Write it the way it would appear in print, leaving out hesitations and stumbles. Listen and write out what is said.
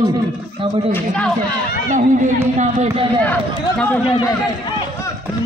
Number 2. Nahuli ni number 7. Number 7.